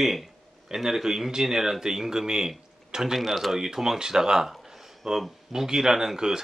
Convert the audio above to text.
옛날에 그 임진왜란 때 임금이 전쟁 나서 이 도망치다가 무기라는 그.